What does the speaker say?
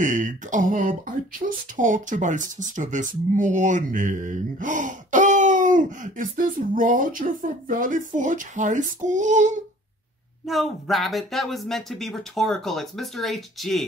I just talked to my sister this morning. Oh, is this Roger from Valley Forge High School? No, Rabbit, that was meant to be rhetorical. It's Mr. HG.